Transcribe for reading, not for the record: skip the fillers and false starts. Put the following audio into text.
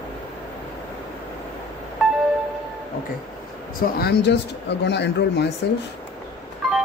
Okay, so I'm just gonna enroll myself.